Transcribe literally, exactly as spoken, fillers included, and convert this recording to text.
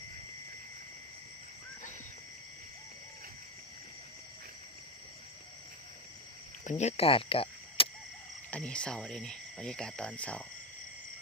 บรรยากาศกะ อันนี้เช้าเลยนี่บรรยากาศตอนเช้า